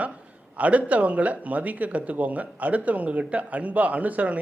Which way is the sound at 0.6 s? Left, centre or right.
Right.